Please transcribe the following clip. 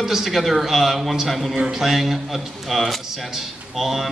Put this together one time when we were playing a set on.